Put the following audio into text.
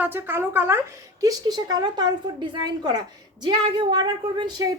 আছে কালো কালার, কিসকিসে কালো, তার উপর ডিজাইন করা। যে আগে অর্ডার করবেন সেই।